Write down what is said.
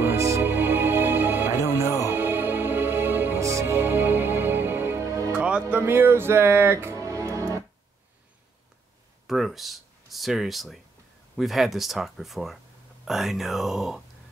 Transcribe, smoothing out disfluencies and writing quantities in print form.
Us? I don't know. We'll see. Cut the music! Bruce, seriously, we've had this talk before. I know.